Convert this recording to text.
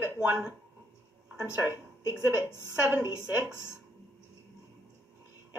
Exhibit 76. And